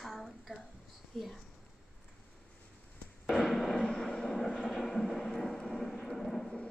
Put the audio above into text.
How it goes. Yeah.